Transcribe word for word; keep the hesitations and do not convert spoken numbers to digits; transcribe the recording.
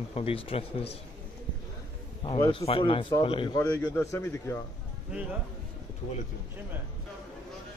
For these dresses. That one looks quite Tuvaleti soruyorum Sadık, nice quality. yukarıya gönderse miydik ya? Ne la? Tuvaleti. Kime?